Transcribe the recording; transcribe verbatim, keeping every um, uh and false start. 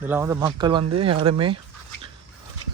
இதெல்லாம் வந்து மக்கள் வந்து யாருமே.